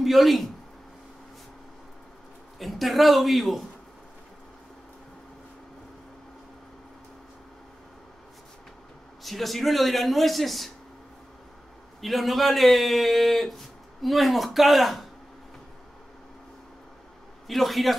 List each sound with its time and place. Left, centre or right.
0.0 s speech: centre
2.6 s a man's voice: centre
9.2 s a man's voice: centre
12.0 s a man's voice: centre
17.5 s a man's voice: centre